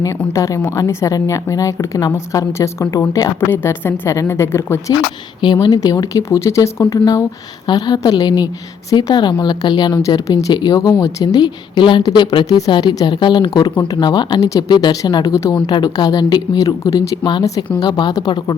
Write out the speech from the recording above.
ఉంటారేమో అని శరణ్య వినాయకుడికి నమస్కారం చేసుకుంటూ ఉంటే అప్పుడే దర్శన్ శరణ్య దగ్గరకు వచ్చి, ఏమని దేవుడికి పూజ చేసుకుంటున్నావు? అర్హత లేని సీతారాముల కళ్యాణం జరిపించే యోగం వచ్చింది, ఇలాంటిదే ప్రతిసారి జరగాలని కోరుకుంటున్నావా అని చెప్పి దర్శన్ అడుగుతూ ఉంటాడు. కాదండి, మీరు గురించి మానసికంగా బాధపడకూడదు.